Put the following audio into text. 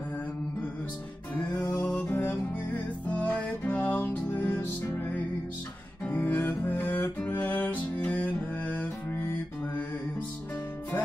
Members, fill them with thy boundless grace. Hear their prayers in every place.